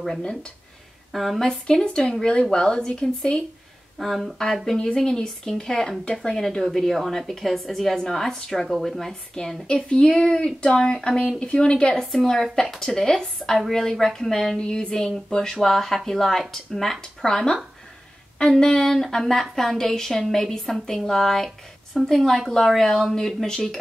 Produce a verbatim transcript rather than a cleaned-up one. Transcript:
Remnant. Um, my skin is doing really well, as you can see. Um, I've been using a new skincare. I'm definitely going to do a video on it because, as you guys know, I struggle with my skin. If you don't, I mean, if you want to get a similar effect to this, I really recommend using Bourjois Happy Light Matte Primer. And then a matte foundation, maybe something like, something like L'Oreal Nude Magique.